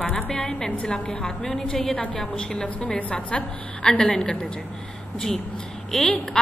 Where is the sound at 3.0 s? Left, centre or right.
Left; by 4.4 s centre.